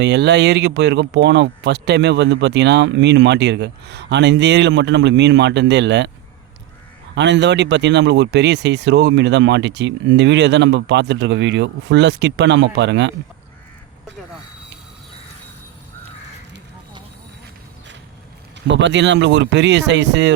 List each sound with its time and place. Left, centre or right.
0.0 s speech: right
7.2 s speech: right
18.7 s speech: right